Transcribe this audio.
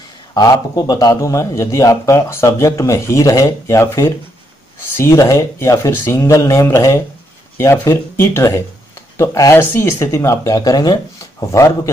आपको बता दूं मैं, यदि आपका सब्जेक्ट में ही रहे या फिर सी रहे या फिर सिंगल नेम रहे या फिर इट रहे, तो ऐसी स्थिति में आप क्या करेंगे, वर्ब के।